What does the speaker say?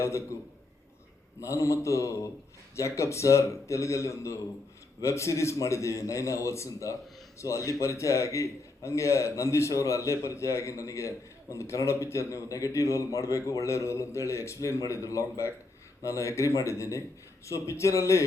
ಯಾವುದಕ್ಕೂ. ನಾನು ಮತ್ತು ಜಾಕಬ್ ಸರ್ ತೆಲುಗಲ್ಲಿ ಒಂದು ವೆಬ್ ಸೀರೀಸ್ ಮಾಡಿದ್ದೀವಿ, 9 ಅವರ್ಸ್ ಅಂತ. ಸೊ ಅಲ್ಲಿ ಪರಿಚಯ ಆಗಿ, ಹಾಗೆ ನಂದೀಶ್ ಅವರು ಅಲ್ಲೇ ಪರಿಚಯ ಆಗಿ, ನನಗೆ ಒಂದು ಕನ್ನಡ ಪಿಕ್ಚರ್ ನೀವು ನೆಗೆಟಿವ್ ರೋಲ್ ಮಾಡಬೇಕು, ಒಳ್ಳೆ ರೋಲ್ ಅಂತೇಳಿ ಎಕ್ಸ್ಪ್ಲೇನ್ ಮಾಡಿದರು ಲಾಂಗ್ ಬ್ಯಾಕ್. ನಾನು ಅಗ್ರಿ ಮಾಡಿದ್ದೀನಿ. ಸೊ ಪಿಕ್ಚರಲ್ಲಿ.